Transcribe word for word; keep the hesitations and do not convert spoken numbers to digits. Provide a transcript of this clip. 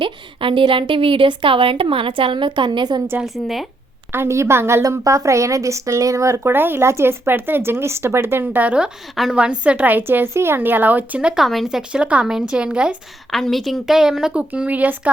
And ఇలాంటి videos కావాలంటే మన ఛానల్ మీద కన్నేసి ఉంచాల్సిందే. అండ్ ఈ బంగాళదుంప ఫ్రై అనేది ఇష్టం లేని వారు కూడా ఇలా చేసి పెడితే నిజంగా ఇష్టపడి తింటారు. And once try చేసి అండ్ ఎలా వచ్చిందో కామెంట్ సెక్షన్లో కామెంట్ చేయండి గైస్. అండ్ మీకు ఇంకా ఏమైనా కుకింగ్ వీడియోస్.